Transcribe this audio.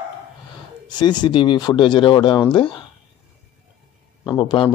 CCTV ஃபுட்டேஜரோட வந்து நம்ம plan.